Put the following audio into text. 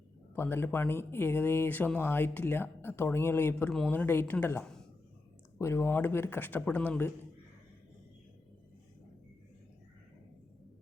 പന്തലിന്റെ പണി ഏകദേശം ഒന്നും ആയിട്ടില്ല, തുടങ്ങിയുള്ള. ഏപ്രിൽ 3-ന് ഡേറ്റ് ഉണ്ടല്ലോ. ഒരുപാട് പേര് കഷ്ടപ്പെടുന്നുണ്ട്.